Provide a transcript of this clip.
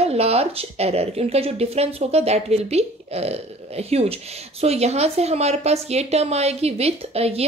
Large error, उनका जो difference होगा that will be huge. So यहाँ से हमारे पास ये टर्म आएगी विथ ये।